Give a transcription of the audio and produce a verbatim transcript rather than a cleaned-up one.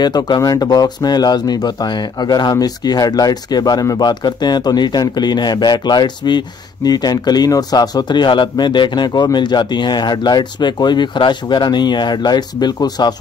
तो comment box में लाजमी बताएं। अगर हम इसकी हेडलाइट्स के बारे में बात करते हैं तो neat and clean है। बैक लाइट्स भी neat and clean और साफ सुथरी हालत में देखने को मिल जाती हैं। हेडलाइट्स पे कोई भी खराश वगैरह नहीं है। हेडलाइट्स बिल्कुल साफ।